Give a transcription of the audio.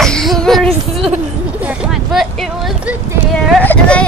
But it was a dare, and I.